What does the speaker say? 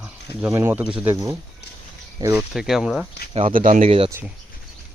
জমির মতো কিছু দেখব। এই রোড থেকে আমরা হাতের ডান দিকে যাচ্ছি।